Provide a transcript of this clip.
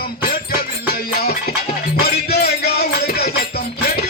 கேட்கவில்லையா? படித்தேங்கா உடைத்த சத்தம் கேட்க.